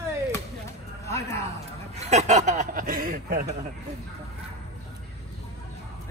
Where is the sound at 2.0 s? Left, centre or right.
Right.